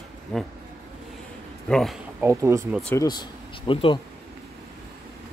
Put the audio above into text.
Ne? Ja, Auto ist ein Mercedes Sprinter.